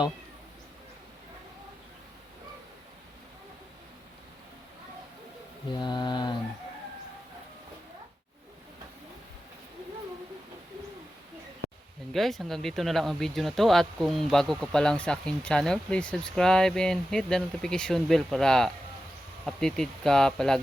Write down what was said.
Yan. Yan guys, hanggang dito na lang ang video na to, at kung bago ka pa lang sa aking channel, please subscribe and hit the notification bell para updated ka palagi.